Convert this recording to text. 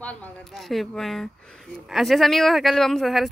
Palma, ¿verdad? Sí, pues. Así es, amigos, acá les vamos a dejar.